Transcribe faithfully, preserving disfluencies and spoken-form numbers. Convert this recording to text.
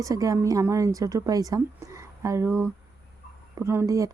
চাগে আমি আমাৰ এনচাৰটো পাই যাম। আৰু প্ৰথমতে ইয়াত।